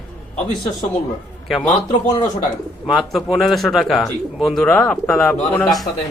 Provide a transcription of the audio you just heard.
অবিশ্বাস্য মূল্য। কেমন? মাত্র 1500 টাকা। মাত্র 1500 টাকা। জি। বন্ধুরা, আপনারা 1500 ডাক্তার দেখেন।